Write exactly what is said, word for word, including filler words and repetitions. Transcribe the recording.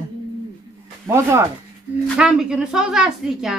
Bozor. Shanba kuni savdosi ekan.